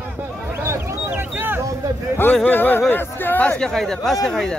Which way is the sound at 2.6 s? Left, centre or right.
Left.